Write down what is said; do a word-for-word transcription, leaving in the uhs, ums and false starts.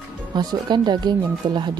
Masukkan daging yang telah